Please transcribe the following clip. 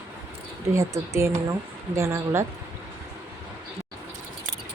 দুই হাতত দিয়ে নিলুং ডেনাগুলাত।